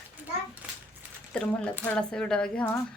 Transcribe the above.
तर म्हणलं थोडासा व्हिडिओ घ्यावा.